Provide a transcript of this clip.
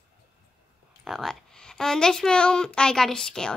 And in this room, I got a scale.